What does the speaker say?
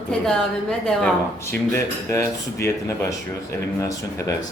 Tedavime devam. Devam. Şimdi de su diyetine başlıyoruz. Eliminasyon tedavisi.